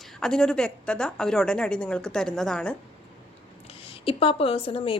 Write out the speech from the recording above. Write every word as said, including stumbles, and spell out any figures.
അതിനൊരു വ്യക്തത അവർ ഉടനടി നിങ്ങൾക്ക് തരുന്നതാണ്. ഇപ്പോൾ ആ പേഴ്സണ് മേ.